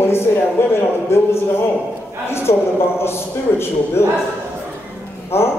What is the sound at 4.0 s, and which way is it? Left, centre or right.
Speech, left.